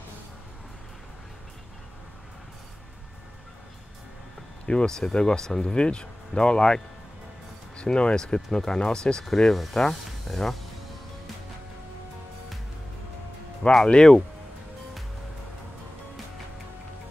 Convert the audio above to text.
E você, tá gostando do vídeo? Dá o like. Se não é inscrito no canal, se inscreva, tá? Aí, ó. Valeu!